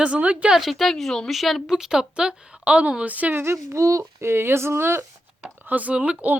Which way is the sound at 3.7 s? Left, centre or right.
Right.